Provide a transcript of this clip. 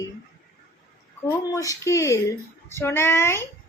খুব মুশকিল সোনাই।